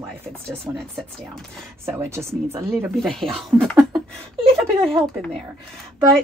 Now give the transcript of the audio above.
Life. It's just when it sits down. So it just needs a little bit of help, a little bit of help in there. But